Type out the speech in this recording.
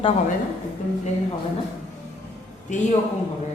হবে না, একদম প্লেন হবে না, এইরকম হবে।